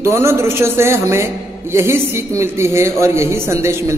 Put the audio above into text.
दोनों दृश्यों से हमें यही सीख मिलती है और यही संदेश मिलता।